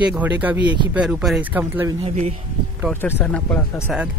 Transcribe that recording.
ये घोड़े का भी एक ही पैर ऊपर है, इसका मतलब इन्हें भी टॉर्चर सहना पड़ा था शायद।